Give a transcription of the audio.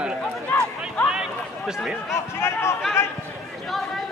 Just a minute.